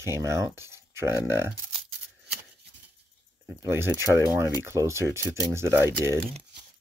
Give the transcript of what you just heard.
came out. Trying to, like I said, try to want to be closer to things that I did.